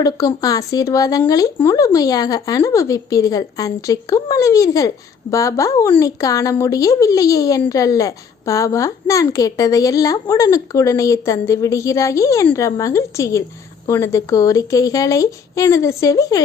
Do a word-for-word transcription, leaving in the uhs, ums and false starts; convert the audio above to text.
கொடுக்கும் ஆசீர்வாதங்களை முழுமையாக அனுபவிப்பீர்கள். அன்றைக்கும் மழுவீர்கள். பாபா உன்னை காண முடியவில்லையே என்றல்ல, பாபா நான் கேட்டதையெல்லாம் உடனுக்குடனேயே தந்து விடுகிறாயே என்ற மகிழ்ச்சியில் உனது கோரிக்கைகளை எனது செவிகள்.